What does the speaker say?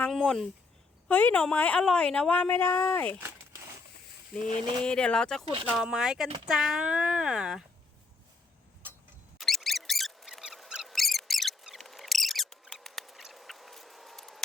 างหม่น เฮ้ยหน่อไม้อร่อยนะว่าไม่ได้ นี่นี่เดี๋ยวเราจะขุดหน่อไม้กันจ้า